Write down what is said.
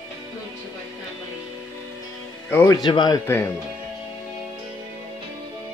Ode to my family. Ode to my family.